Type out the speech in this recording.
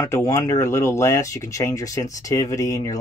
It to wander a little less, you can change your sensitivity and your